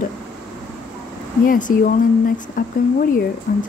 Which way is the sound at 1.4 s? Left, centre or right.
Left.